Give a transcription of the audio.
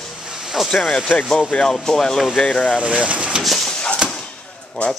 Don't tell me it'll take both of y'all to pull that little gator out of there. Well, that's